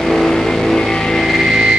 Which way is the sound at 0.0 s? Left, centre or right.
Centre.